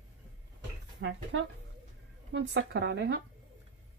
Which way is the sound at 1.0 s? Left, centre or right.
Right.